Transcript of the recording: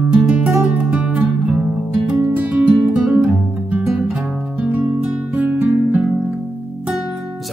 (no speech)